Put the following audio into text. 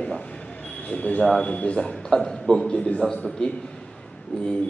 J'ai déjà tas d'albums qui est déjà stocké. Et.